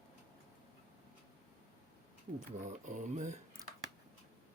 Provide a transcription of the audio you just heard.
2 Omy.